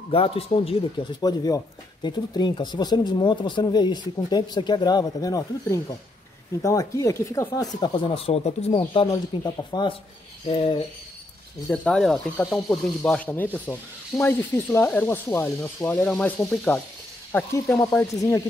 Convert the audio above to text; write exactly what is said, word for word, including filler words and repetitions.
Gato escondido aqui, ó. Vocês podem ver, ó. Tem tudo trinca. Se você não desmonta, você não vê isso. E com o tempo isso aqui agrava, tá vendo? Ó, tudo trinca, ó. Então aqui, aqui fica fácil você tá fazendo a solda. Tá tudo desmontado, na hora de pintar tá fácil. É, os detalhes, ó, tem que catar um podrinho de baixo também, pessoal. O mais difícil lá era o assoalho, né? O assoalho era mais complicado. Aqui tem uma partezinha aqui.